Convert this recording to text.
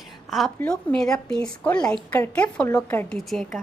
आप लोग मेरा पेज को लाइक करके फॉलो कर दीजिएगा।